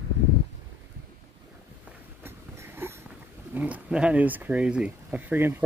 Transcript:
That is crazy. A friggin'